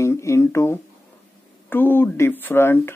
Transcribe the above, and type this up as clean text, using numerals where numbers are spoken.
Into two different.